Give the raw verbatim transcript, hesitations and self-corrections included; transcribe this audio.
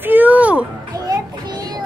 You. I love you.